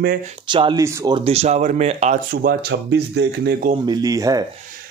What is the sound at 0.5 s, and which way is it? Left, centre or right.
Speech, centre.